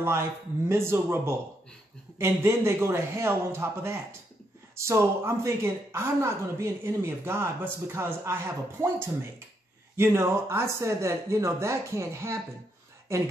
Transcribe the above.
Life miserable. And then they go to hell on top of that. So I'm thinking, I'm not going to be an enemy of God, but it's because I have a point to make. You know, I said that, you know, that can't happen. And